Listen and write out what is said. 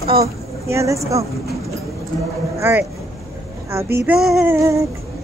Oh, yeah, let's go. All right. I'll be back.